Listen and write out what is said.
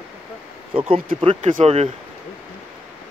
Da kommt die Brücke, sage ich.